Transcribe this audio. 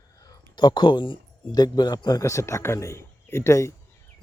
তখন দেখবেন আপনার কাছে টাকা নেই। এটাই।